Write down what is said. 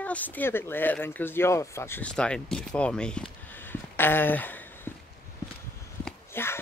I'll stay a bit later then, because you're actually starting before me. Yeah.